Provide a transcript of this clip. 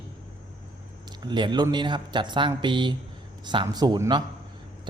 เหรียญรุ่นนี้นะครับ จัดสร้างปี 30 เนาะ